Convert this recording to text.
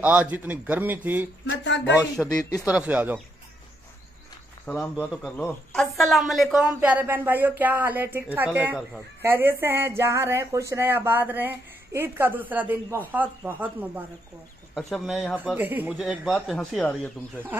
आज जितनी गर्मी थी बहुत शदीद। इस तरफ से आ जाओ, सलाम दुआ तो कर लो। अस्सलाम वालेकुम प्यारे बहन भाइयों, क्या हाल है? ठीक ठाक है, खैरियत से हैं? जहाँ रहे खुश रहे, आबाद रहे। ईद का दूसरा दिन बहुत बहुत मुबारक हो आपको। अच्छा, मैं यहाँ पर मुझे एक बात पे हंसी आ रही है तुमसे।